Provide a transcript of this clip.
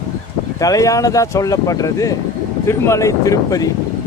தலையானதாக சொல்லப்படுறது திருமலை திருப்பதி.